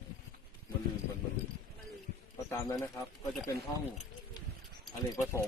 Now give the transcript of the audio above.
มะรืนวันมะรืน ก็ตามนั้นนะครับ ก็จะเป็นห้อง อเนกประสงค์